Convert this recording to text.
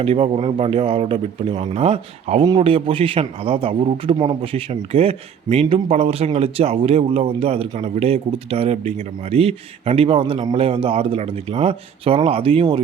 கண்டிப்பாக Krunal Pandya all அவுட்டாக bit பண்ணி வாங்கினா அவங்களுடைய பொசிஷன், அதாவது அவர் விட்டுட்டு போன பொசிஷனுக்கு மீண்டும் பல வருஷம் கழித்து அவரே உள்ளே வந்து அதற்கான விடையை கொடுத்துட்டாரு அப்படிங்கிற மாதிரி கண்டிப்பாக வந்து நம்மளே வந்து ஆறுதல் அடைஞ்சிக்கலாம். ஸோ அதனால் அதையும் ஒரு